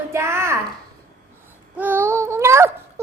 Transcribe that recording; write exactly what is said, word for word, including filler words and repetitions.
จ้า